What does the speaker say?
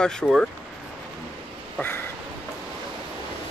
Not sure.